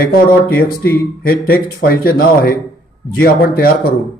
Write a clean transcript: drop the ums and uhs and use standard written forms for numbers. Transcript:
Record.txt हे text फाईलचे नाव आहे जी आपण तयार करू.